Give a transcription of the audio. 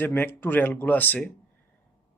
যে মেট্রো রেলগুলো আছে।